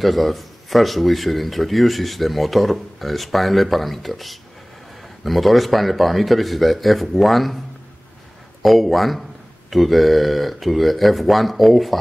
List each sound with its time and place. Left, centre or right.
0.0 s speech: centre
8.6 s speech: centre